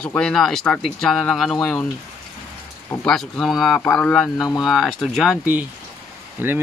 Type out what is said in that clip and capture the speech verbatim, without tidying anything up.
Kanina, starting sana ng ano ngayon, pagpasok ng mga paaralan ng mga estudyante.